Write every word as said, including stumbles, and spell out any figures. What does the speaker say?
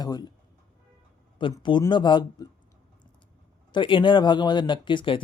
होईल. पण पूर्ण भाग तर येणाऱ्या भागामध्ये नक्कीच काहीतरी.